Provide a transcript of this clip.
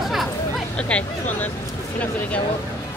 Okay, come on then. You're not going to go up.